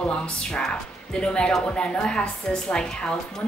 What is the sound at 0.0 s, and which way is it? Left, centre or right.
A woman's voice, centre.